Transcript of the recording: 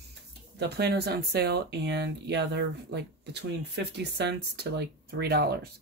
The planners on sale, and yeah, they're like between 50 cents to like $3.